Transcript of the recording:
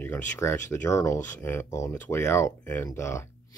You're going to scratch the journals on its way out, and